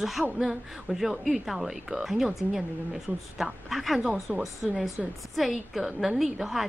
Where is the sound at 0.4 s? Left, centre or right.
Centre.